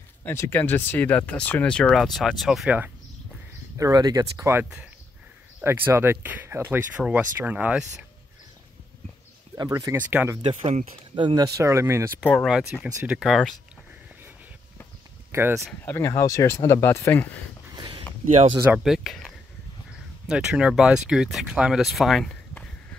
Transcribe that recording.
And you can just see that as soon as you're outside Sofia, it already gets quite exotic, at least for Western eyes. Everything is kind of different. Doesn't necessarily mean it's poor, right? You can see the cars. Because having a house here is not a bad thing. The houses are big. Nature nearby is good, climate is fine.